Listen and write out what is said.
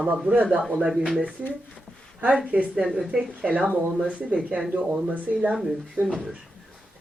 Ama burada olabilmesi herkesten öte kelam olması ve kendi olmasıyla mümkündür.